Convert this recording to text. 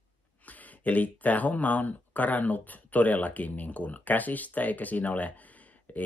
Eli tämä homma on karannut todellakin niin kuin käsistä, eikä siinä ole.